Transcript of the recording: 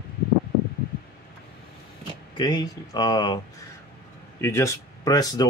Okay, you just press the